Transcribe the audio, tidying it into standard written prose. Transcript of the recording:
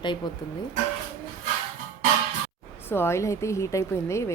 అయిపోతుంది. So oil అయితే heat అయిపోయింది.